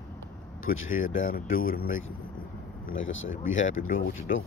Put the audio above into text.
Put your head down and do it and make it. Like I say, be happy doing what you do.